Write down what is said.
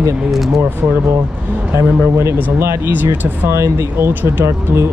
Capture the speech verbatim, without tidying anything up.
More affordable. I remember when it was a lot easier to find the ultra dark blue.